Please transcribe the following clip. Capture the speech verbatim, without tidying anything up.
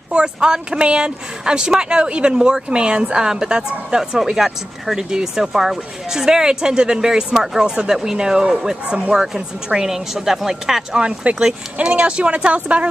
For us on command. Um, she might know even more commands, um, but that's that's what we got to her to do so far. She's very attentive and very smart girl, so that we know with some work and some training, she'll definitely catch on quickly. Anything else you want to tell us about her?